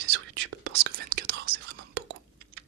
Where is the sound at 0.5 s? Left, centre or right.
Right.